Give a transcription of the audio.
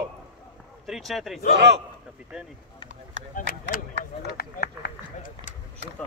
3-4. Zdravo. Kapiteni. Žuta.